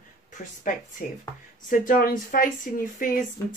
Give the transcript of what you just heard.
perspective. So, darlings, facing your fears and